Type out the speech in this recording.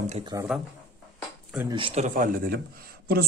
Tekrardan. Önce şu tarafı halledelim. Burası.